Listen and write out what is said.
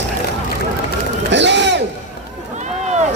Hello!